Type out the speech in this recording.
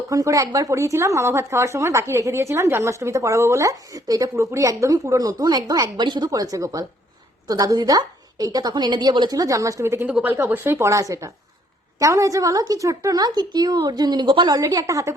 তখন করে একবার পরিয়েছিলাম মামা ভাত খাওয়ার সময়, বাকি রেখে দিয়েছিলাম জন্মাষ্টমীতে পড়াবো বলে। তো এটা পুরোপুরি একদমই পুরো নতুন, একদম একবারই শুধু পড়েছে গোপাল। তো দাদু দিদা এইটা তখন এনে দিয়ে বলেছিল জন্মাষ্টমীতে কিন্তু গোপালকে অবশ্যই পড়া সেটা। কেমন হয়েছে বলো? কি ছোট্ট না, কি কিউট ঝুনঝুনি। গোপাল অলরেডি একটা হাতে।